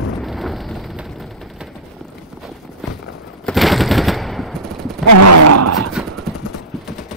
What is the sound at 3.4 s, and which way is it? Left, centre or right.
Machine gun, centre.